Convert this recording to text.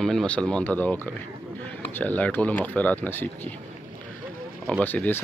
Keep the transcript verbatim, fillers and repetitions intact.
مؤمن مسلمان ته دعا کوي چې الله ټولو مغفرت نصیب کړي. او بس دې.